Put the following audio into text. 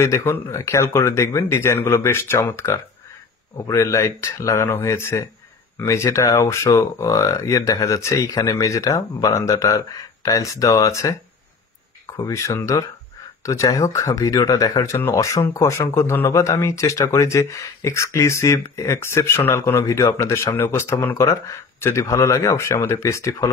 দেখুন, খেয়াল করে দেখবেন ডিজাইনগুলো বেশ চমৎকার। উপরে লাইট লাগানো হয়েছে। মেঝেটা অবশ্য ইয়ের দেখা যাচ্ছে, এইখানে মেঝেটা বারান্দাটার টাইলস দেওয়া আছে, খুবই সুন্দর। তো যাই হোক, ভিডিওটা দেখার জন্য অসংখ্য অসংখ্য ধন্যবাদ। আমি চেষ্টা করি যে এক্সক্লুসিভ এক্সেপশনাল কোনো ভিডিও আপনাদের সামনে উপস্থাপন করার। যদি ভালো লাগে অবশ্যই আমাদের পেজটি ফলো।